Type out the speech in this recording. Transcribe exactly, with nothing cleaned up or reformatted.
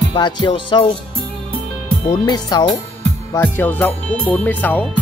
Và chiều sâu bốn mươi sáu và chiều rộng cũng bốn mươi sáu.